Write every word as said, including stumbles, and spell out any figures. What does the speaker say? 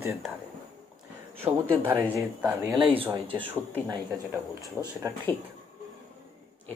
ধারে। সমুদ্রের ধারে যে তার রিয়েলাইজ হয় যে সত্যি নায়িকা যেটা বলছিল সেটা ঠিক।